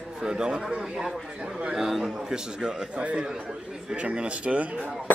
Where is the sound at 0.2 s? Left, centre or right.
Centre.